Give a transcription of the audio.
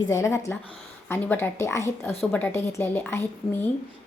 भिजायला घातला आणि बटाटे आहेत, सो बटाटे घेतलेले आहेत मी.